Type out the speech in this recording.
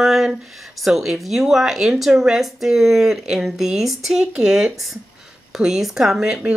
So if you are interested in these tickets, please comment below.